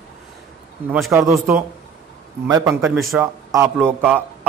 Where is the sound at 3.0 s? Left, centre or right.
Centre.